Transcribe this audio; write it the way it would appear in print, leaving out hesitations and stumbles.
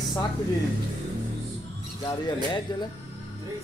Saco de areia média, né?